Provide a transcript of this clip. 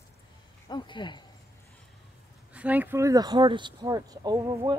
Okay. Thankfully, the hardest part's over with.